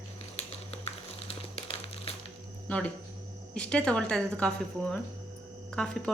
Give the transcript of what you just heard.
ನೋಡಿ, ಇಷ್ಟೇ ತೊಗೊಳ್ತಾ ಇದ್ದದ್ದು ಕಾಫಿ.